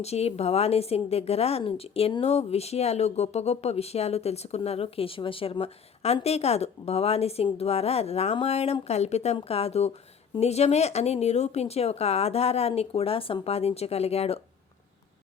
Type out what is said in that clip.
భవానీ సింగ్ దగ్గర నుంచి ఎన్నో విషయాలు, గొప్ప గొప్ప విషయాలు తెలుసుకున్నారు కేశవ శర్మ. అంతేకాదు, భవానీ సింగ్ ద్వారా రామాయణం కల్పితం కాదు, నిజమే అని నిరూపించే ఒక ఆధారాన్ని కూడా సంపాదించగలిగాడు.